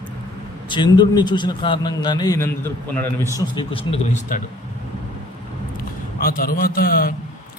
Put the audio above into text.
చంద్రుడిని చూసిన కారణంగానే ఈ నింద ఎదుర్కొన్నాడనే విషయం శ్రీకృష్ణుడు గ్రహిస్తాడు. ఆ తర్వాత.